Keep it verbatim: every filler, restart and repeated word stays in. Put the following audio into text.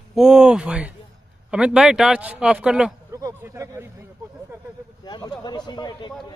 ओ भाई अमित भाई torch of कर लो।